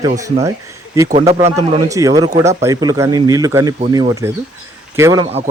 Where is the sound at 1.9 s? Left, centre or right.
Centre.